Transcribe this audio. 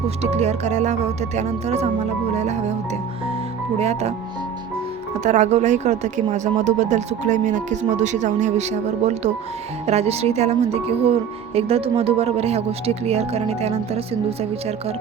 गोष्टी क्लिअर करायला हव्या होत्या, त्यानंतरच आम्हाला बोलायला हव्या होत्या. पुढे आता आता राघवलाही कळतं की माझं मधूबद्दल चुकलं आहे, मी नक्कीच मधूशी जाऊन ह्या विषयावर बोलतो. राजश्री त्याला म्हणते की हो, एकदा तू मधूबरोबर ह्या गोष्टी क्लिअर कर आणि त्यानंतरच सिंधूचा विचार कर.